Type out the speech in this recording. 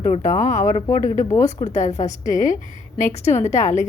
விட்டோம். அவர் போட்டுக்கிட்டு போஸ் கொடுத்தாரு ஃபஸ்ட்டு. நெக்ஸ்ட்டு வந்துட்டு அழுக.